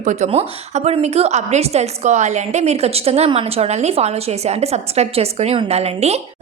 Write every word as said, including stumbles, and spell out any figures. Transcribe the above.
ప్రభుత్వము. అప్పుడు మీకు అప్డేట్స్ తెలుసుకోవాలి అంటే మీరు ఖచ్చితంగా మన ఛానల్ని ఫాలో చేసి, అంటే సబ్స్క్రైబ్ చేసుకొని ఉండాలండి.